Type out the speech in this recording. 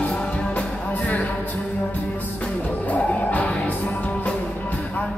Yeah.